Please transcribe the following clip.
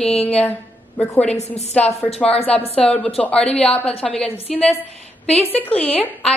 Recording some stuff for tomorrow's episode, which will already be out by the time you guys have seen this. Basically, I